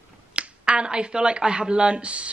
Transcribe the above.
And I feel like I have learned